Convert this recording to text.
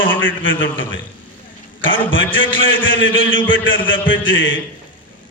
రెడ్డి మీద ఉంటుంది. కానీ బడ్జెట్లో అయితే నిధులు చూపెట్టారు తప్పించి.